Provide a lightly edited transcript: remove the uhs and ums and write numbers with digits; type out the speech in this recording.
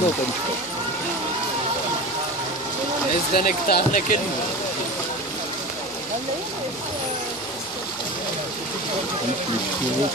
Ne, Zdenek táhne ke dnu.